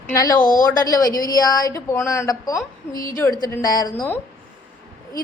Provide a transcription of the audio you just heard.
നല്ല ഓർഡറിൽ വരി വരിയായിട്ട് പോണ കണ്ടപ്പോൾ വീഡിയോ എടുത്തിട്ടുണ്ടായിരുന്നു.